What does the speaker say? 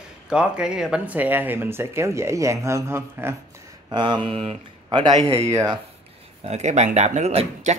Có cái bánh xe thì mình sẽ kéo dễ dàng hơn hơn ha. Ở đây thì cái bàn đạp nó rất là chắc.